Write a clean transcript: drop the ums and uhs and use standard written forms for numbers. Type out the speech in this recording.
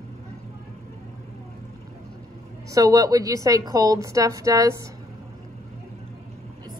So what would you say cold stuff does? It's